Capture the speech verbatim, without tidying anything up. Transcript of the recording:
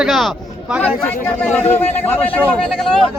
টাকা, বারোশো।